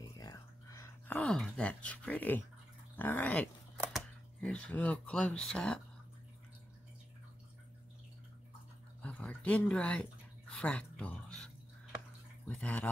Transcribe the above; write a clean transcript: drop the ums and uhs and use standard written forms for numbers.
You go. Oh, that's pretty. All right. Here's a little close-up of our dendrite fractals with that.